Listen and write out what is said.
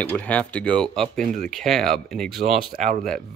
It would have to go up into the cab and exhaust out of that.